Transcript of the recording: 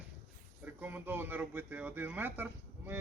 Рекомендовано робити 1 метр. Ми